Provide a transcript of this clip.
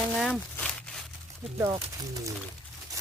งาม ทุกดอก ไม่มี